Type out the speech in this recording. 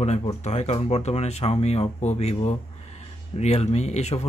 পড়তে হয়, কারণ বর্তমানে Xiaomi, Oppo, Vivo, Realme এইসব।